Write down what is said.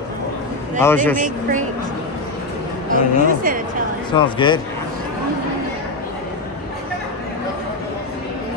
I was just They make crepes. I know. You said Italian. Smells good.